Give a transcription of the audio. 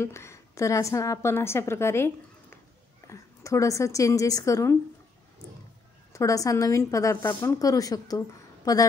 तर असं आपण अशा प्रकारे थोडंसं चेंजेस करून थोडासा नवीन पदार्थ आपण करू शकतो. पदार्थ.